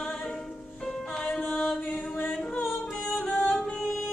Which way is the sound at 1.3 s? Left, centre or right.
Centre.